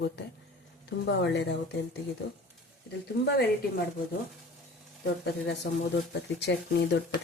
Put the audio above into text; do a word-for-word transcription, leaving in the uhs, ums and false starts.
ತುಂಬ ಒಳ್ಳೆಯದಾಗುತ್ತೆ ಹೆಲ್ತಿಗಿದು. ಇದ್ರಲ್ಲಿ ತುಂಬ ವೆರೈಟಿ ಮಾಡ್ಬೋದು. ದೊಡ್ಡಪತ್ರೆ ರಸಮ್ಮು, ದೊಡ್ಡಪತ್ರೆ ಚಟ್ನಿ, ದೊಡ್ಡಪತ್ರೆ.